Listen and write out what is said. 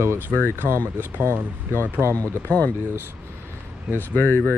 So it's very calm at this pond. The only problem with the pond is it's very, very